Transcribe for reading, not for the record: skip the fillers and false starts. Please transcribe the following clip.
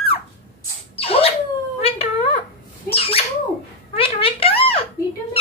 Mitu. Mitu.